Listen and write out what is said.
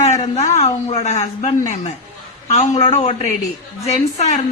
இருந்தா அவங்களோட husband name, அவங்களோட ஓட்டர் ஐடி. ஜென்ஸா இருந்தா.